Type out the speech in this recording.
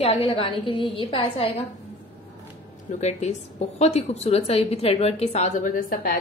आगे लगाने के लिए ये पैच आएगा। Look at this, बहुत ही खूबसूरत सा ये भी थ्रेड वर्क के साथ जबरदस्त सा पैच।